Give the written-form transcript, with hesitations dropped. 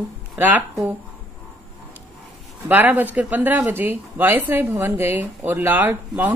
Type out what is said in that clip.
रात को 12:15 बजे वायसराय भवन गए और लॉर्ड।